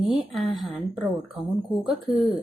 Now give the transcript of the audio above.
นี้อาหารโปรดของคุณครูก็คือ